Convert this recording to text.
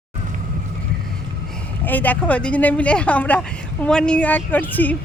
এই দেখো দুজনে মিলে আমরা মর্নিং ওয়াক করছি।